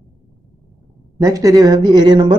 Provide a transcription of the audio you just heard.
Next area we have the area number.